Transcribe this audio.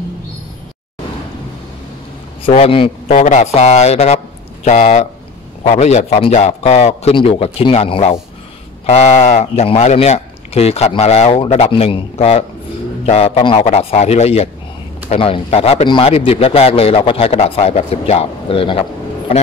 ส่วนตัวกระดาษทรายนะครับจะ ความละเอียดความหยาบก็ขึ้นอยู่กับชิ้นงานของเรา ถ้าอย่างไม้ตัวเนี้ยคือขัดมาแล้วระดับหนึ่งก็ จะต้องเอากระดาษทรายที่ละเอียด ไปหน่อยแต่ถ้าเป็นไม้ดิบๆแรกๆเลยเราก็ใช้กระดาษทรายแบบหยาบไปเลยนะครับ